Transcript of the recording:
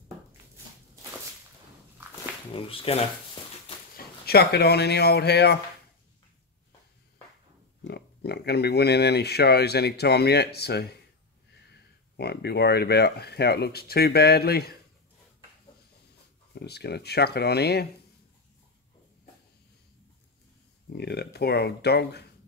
I'm just going to chuck it on any old how. Not going to be winning any shows anytime yet, so won't be worried about how it looks too badly. I'm just going to chuck it on here. Yeah, that poor old dog.